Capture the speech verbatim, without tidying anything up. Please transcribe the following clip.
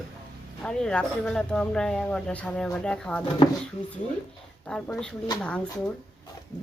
আরে রাত্রিবেলা তো আমরা এগারোটা সাড়ে এগারোটায় খাওয়া দাওয়া করে শুয়েছি, তারপরে শুনি ভাঙচুর।